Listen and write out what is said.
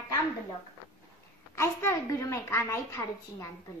Բլոգ։ Այստեղ գրում ենք Անահիտ Հարությունյան բլոգ։